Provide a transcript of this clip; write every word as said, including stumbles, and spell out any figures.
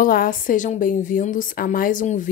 Olá, sejam bem-vindos a mais um